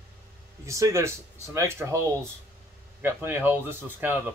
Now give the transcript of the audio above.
You can see there's some extra holes. Got plenty of holes. This was kind of the